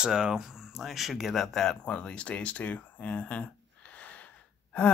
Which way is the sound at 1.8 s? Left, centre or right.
Left.